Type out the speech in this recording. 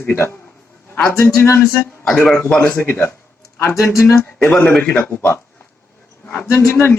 কিটা? আর্জেন্টিনা নিছে। আগের বার কোপা নেছে কিটা? আর্জেন্টিনা। এবার নেবে কিটা কোপা? আর্জেন্টিনা।